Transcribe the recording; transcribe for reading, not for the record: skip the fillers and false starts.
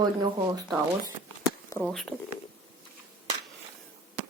Одного осталось. Просто.